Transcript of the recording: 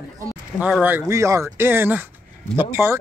All right, we are in the park.